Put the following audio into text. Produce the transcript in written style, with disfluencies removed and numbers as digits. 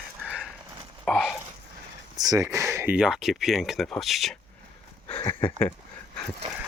O, cyk, jakie piękne, patrzcie.